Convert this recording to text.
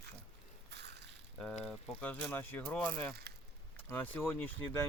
Покажи наші грони. На сьогоднішній день.